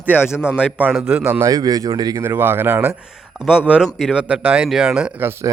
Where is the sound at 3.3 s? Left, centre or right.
Centre.